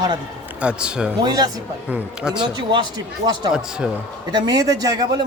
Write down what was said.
ভাড়া দিত। আচ্ছা। মহিলা সিপাই। এগুলো হচ্ছে ওয়াশ টাওয়ার। আচ্ছা। এটা মেয়েদের জায়গা বলে।